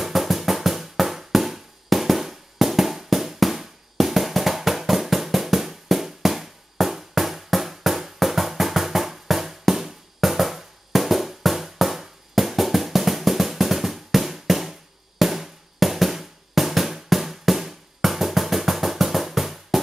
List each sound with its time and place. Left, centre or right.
0.0 s music: centre